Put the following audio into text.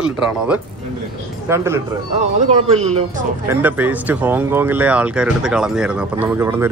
Litre ആണോ അത്? 2 litre. ആ, അത് കുഴപ്പമില്ലല്ലോ. എന്റെ പേസ്റ്റ് ഹോങ്കോങ്ങിലെ ആൾക്കാരെടുത്ത് കളഞ്ഞായിരുന്നു. അപ്പം നമുക്ക് ഇവിടെ നിന്ന്.